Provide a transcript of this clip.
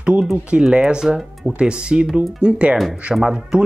Tudo que lesa o tecido interno, chamado túnel.